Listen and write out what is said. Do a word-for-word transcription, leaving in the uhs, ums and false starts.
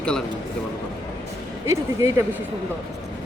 কালারের মধ্যে ভালো লাগে। এটা থেকে এইটা বেশি সুন্দর।